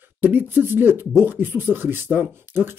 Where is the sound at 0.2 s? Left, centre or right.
Right.